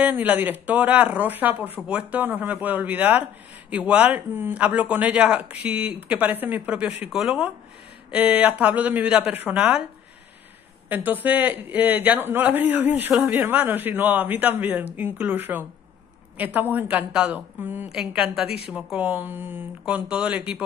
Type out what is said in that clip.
Y la directora, Rosa, por supuesto, no se me puede olvidar. Igual hablo con ella que parecen mis propios psicólogos, hasta hablo de mi vida personal. Entonces, ya no le ha venido bien solo a mi hermano, sino a mí también, incluso. Estamos encantados, encantadísimos con todo el equipo.